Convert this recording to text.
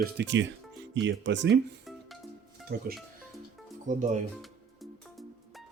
Ось такі є пази. Також вкладаю.